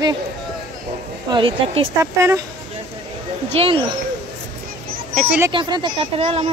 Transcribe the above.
Ahorita aquí está, pero lleno. Decirle que enfrente está la.